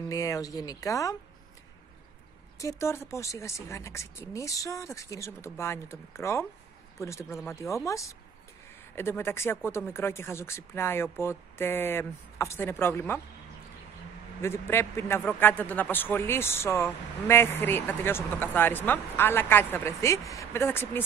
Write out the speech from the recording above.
Μηνιαίος γενικά. Και τώρα θα πάω σιγά σιγά να ξεκινήσω. Θα ξεκινήσω με το μπάνιο το μικρό, που είναι στο υπνοδωμάτιό μας. Εν τω μεταξύ ακούω το μικρό και χαζοξυπνάει, οπότε αυτό θα είναι πρόβλημα. Διότι πρέπει να βρω κάτι να τον απασχολήσω μέχρι να τελειώσω με το καθάρισμα. Αλλά κάτι θα βρεθεί. Μετά θα ξυπνήσει.